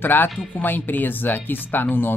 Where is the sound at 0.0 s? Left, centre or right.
Left.